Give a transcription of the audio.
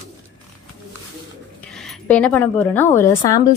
இப்போ என்ன பண்ண போகிறோன்னா, ஒரு சாம்பிள்